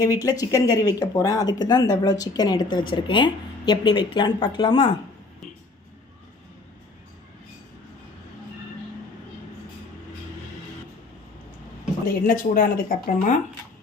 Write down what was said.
எங்கள் வீட்டில் சிக்கன் கறி வைக்க போகிறேன். அதுக்கு தான் இந்த இவ்வளோ சிக்கன் எடுத்து வச்சுருக்கேன். எப்படி வைக்கலான்னு பார்க்கலாமா? அந்த எண்ணெய் சூடானதுக்கப்புறமா.